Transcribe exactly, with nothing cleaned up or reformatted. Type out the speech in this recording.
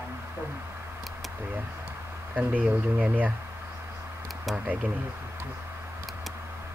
Tuh ya. Kan di ujungnya ini ya. Nah, kayak gini.